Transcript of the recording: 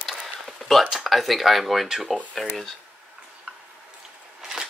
But I think I am going to, oh, there he is.